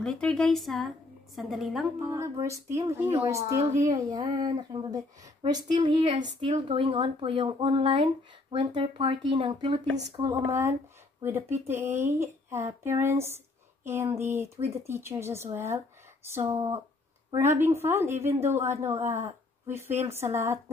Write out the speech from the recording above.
Later guys ha. Sandali lang po. We're still here. We're still here. Ayan. Aking babe. We're still here and still going on po yung online winter party ng Philippine School Oman with the PTA, parents, and with the teachers as well. So, we're having fun even though we failed sa lahat.